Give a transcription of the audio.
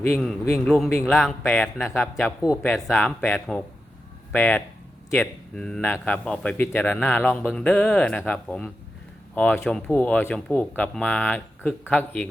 วิ่งวิ่งลุ่มวิ่งล่าง 8 นะครับ จับคู่ 8 3 8 6 8 7 นะครับเอาไปพิจารณาลองเบิงเด้อนะครับผมอชมพู่อชมพู่กลับมาคึกคักอีก